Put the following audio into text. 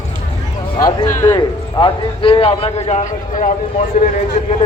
আশিস দে, আশিস দে, আপনাকে জানানো হচ্ছে আপনি মন্দিরের এক্সিট গেটে।